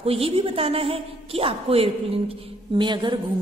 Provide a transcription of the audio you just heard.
आपको ये भी बताना है कि आपको एरोप्लेन में अगर घूमना।